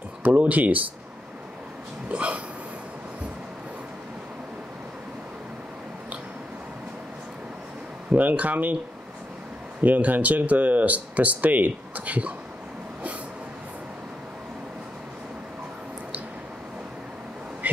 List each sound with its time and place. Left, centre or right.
0.2 s speech: right
2.0 s hiccup: right
8.1 s speech: right
9.8 s speech: right